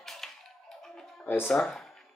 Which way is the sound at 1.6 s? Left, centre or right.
Centre.